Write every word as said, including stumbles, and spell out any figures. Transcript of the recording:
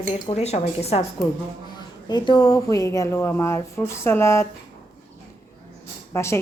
বের করে সবাইকে সার্ভ করব। এই তো হয়ে গেল আমার ফ্রুট সালাদ। বাসায়।